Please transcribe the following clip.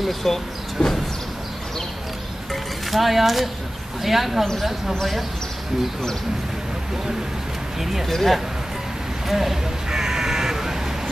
Sol. Sağ ayağını ayağa kaldır havaya. Geriye. Geriye. Ha. Evet.